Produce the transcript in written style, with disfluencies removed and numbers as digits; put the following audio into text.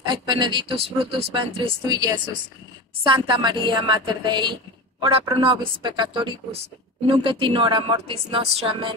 et benedictus fructus ventris tui, Iesus. Sancta Maria, Mater Dei, ora pro nobis peccatoribus, nunc et in hora mortis nostrae. Amen.